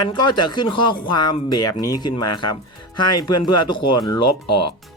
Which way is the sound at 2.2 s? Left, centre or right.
Left.